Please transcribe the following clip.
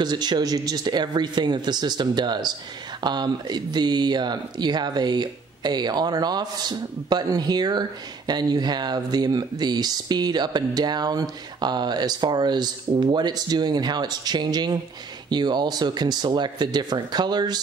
Because it shows you just everything that the system does. You have a on and off button here, and you have the speed up and down as far as what it's doing and how it's changing. You also can select the different colors.